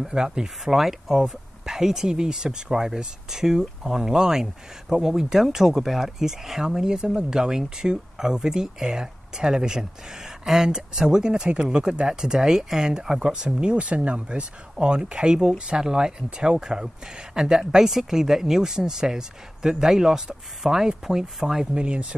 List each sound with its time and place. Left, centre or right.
0.0 s speech: centre
21.7 s speech: right